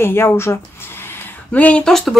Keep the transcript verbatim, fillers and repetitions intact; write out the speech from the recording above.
Я уже, ну, я не то чтобы